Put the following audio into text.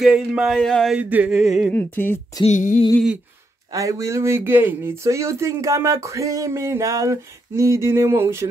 Gain my identity. I will regain it. So you think I'm a criminal needing emotion.